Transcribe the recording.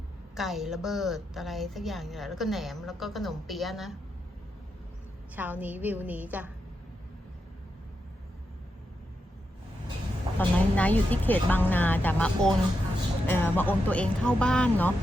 ไก่ระเบิดอะไรสักอย่างเนี่ยแหละแล้วก็แหนมแล้วก็ขนมเปี๊ยะนะ เช้านี้วิวนี้จ้ะ ตอนนี้นะอยู่ที่เขตบางนาจ้ะมาโอนตัวเองเข้าบ้านเนาะ